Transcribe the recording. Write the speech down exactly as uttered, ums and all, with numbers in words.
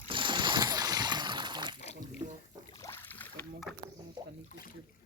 Son los canicos.